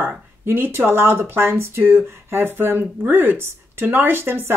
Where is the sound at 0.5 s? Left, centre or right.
Right.